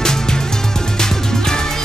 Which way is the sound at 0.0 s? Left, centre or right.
Left.